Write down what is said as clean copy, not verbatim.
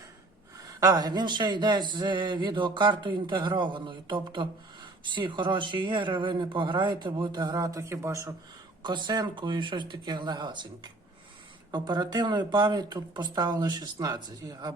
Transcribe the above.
А, він ще йде з відеокартою інтегрованою. Тобто всі хороші ігри ви не пограєте, будете грати хіба що косинку і щось таке легасеньке. Оперативної пам'ять тут поставили 16 ГБ.